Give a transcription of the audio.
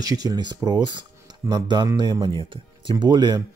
Значительный спрос на данные монеты. Тем более,